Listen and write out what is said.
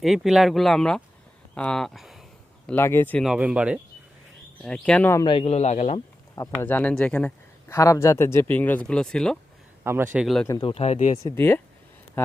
এই পিলারগুলো আমরা লাগিয়েছি নভেম্বরে। কেন আমরা এগুলো লাগালাম? আপনারা জানেন যে এখানে খারাপ জাতের যে প্রিমরোজগুলো ছিল আমরা সেগুলো কিন্তু উঠায় দিয়েছি, দিয়ে।